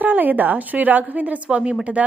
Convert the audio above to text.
ಮಂತ್ರಾಲಯದ ಶ್ರೀ ರಾಘವೇಂದ್ರ ಸ್ವಾಮಿ ಮಠದ.